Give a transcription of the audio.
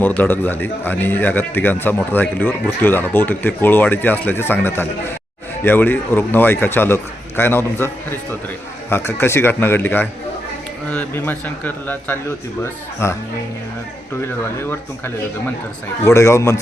धडक झाली आणि या तिघांचा मोटरसायकलीवर मृत्यू झाला. बहुतेक ते कोळवाडीचे असल्याचे सांगण्यात आले. यावेळी रुग्णवाहिका चालक, काय नाव तुमचं? हरीश तोत्रे. हा, कशी घटना घडली काय? भीमाशंकरला चालली होती बस आणि टू व्हीलरवाले वरतून खाली होते मंचर साईड. घोडेगाव.